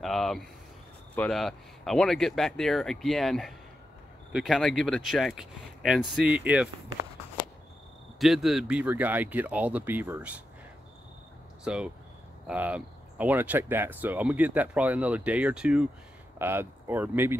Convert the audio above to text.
But I want to get back there again to kind of give it a check and see if did the beaver guy get all the beavers. So I want to check that. So I'm gonna get that probably another day or two, or maybe.